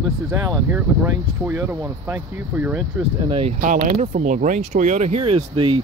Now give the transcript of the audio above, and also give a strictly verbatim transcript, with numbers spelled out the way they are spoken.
This is Alan here at LaGrange Toyota. I want to thank you for your interest in a Highlander from LaGrange Toyota. Here is the